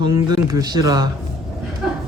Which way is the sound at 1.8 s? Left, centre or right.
Centre.